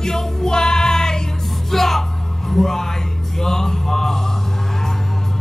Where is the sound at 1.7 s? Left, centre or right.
Centre.